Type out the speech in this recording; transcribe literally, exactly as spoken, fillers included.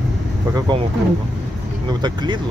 По какому кругу? Ну так к Лидлу.